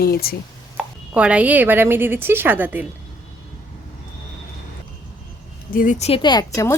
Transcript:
নিয়েছি। কড়াইয়ে এবার আমি দিয়ে দিচ্ছি সাদা তেল, দিয়ে দিচ্ছি এতে 1 চামচ।